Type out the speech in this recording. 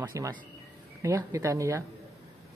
Mas. Ini ya, kita ini ya.